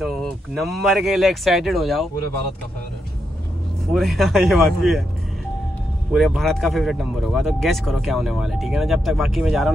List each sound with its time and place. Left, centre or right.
0.0 s speech: centre
3.9 s speech: centre
6.1 s speech: centre